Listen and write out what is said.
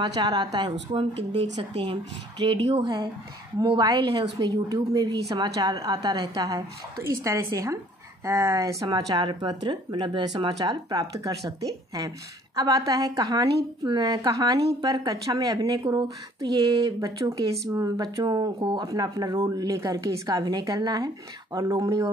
समाचार आता है उसको हम देख सकते हैं। रेडियो है, मोबाइल है, उसमें यूट्यूब में भी समाचार आता रहता है। तो इस तरह से हम समाचार पत्र मतलब समाचार प्राप्त कर सकते हैं। अब आता है कहानी। कहानी पर कक्षा में अभिनय करो, तो ये बच्चों को अपना अपना रोल लेकर के इसका अभिनय करना है और लोमड़ी और।